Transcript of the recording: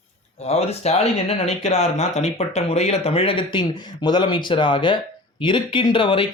அதாவது ஸ்டாலின் என்ன நினைக்கிறார்னா, தனிப்பட்ட முறையில் தமிழகத்தின் முதலமைச்சராக இருக்கின்ற வரை.